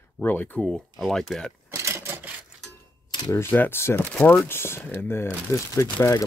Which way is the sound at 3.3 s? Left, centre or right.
Left.